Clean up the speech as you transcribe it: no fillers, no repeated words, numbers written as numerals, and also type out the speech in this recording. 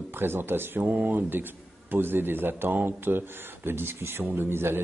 Présentation, d'exposer des attentes, de discussion, de mise à l'aise.